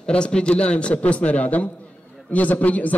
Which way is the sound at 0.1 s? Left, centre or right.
Centre.